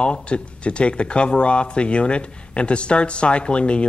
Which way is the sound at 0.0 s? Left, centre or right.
Left.